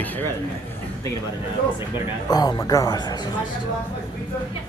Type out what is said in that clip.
I'd rather not. I'm thinking about it now. It's like better not. Oh my God.